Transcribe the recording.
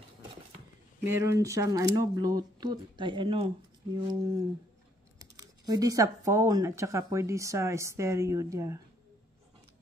Meron siyang ano, Bluetooth, ay ano, yung pwede sa phone at saka pwede sa stereo niya.